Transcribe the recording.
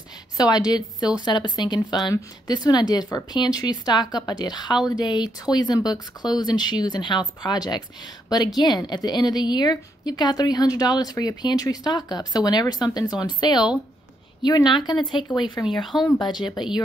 So I did still set up a sinking fund. This one I did for pantry stock up. I did holiday, toys and books, clothes and shoes, and house projects. But again, at the end of the year, you've got $300 for your pantry stock up. So whenever something's on sale, you're not going to take away from your home budget, but you're